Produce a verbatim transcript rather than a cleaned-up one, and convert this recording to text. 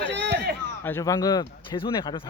아 저 방금 제 손에 가려서.